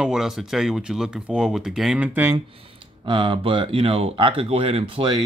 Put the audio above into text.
What else to tell you what you're looking for with the gaming thing. But, you know, I could go ahead and play.